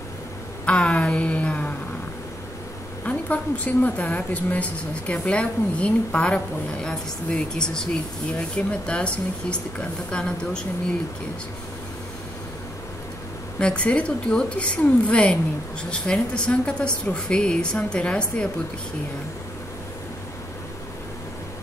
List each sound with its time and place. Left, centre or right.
0.7 s a sound: centre
3.1 s a woman's voice: left
13.6 s a woman's voice: centre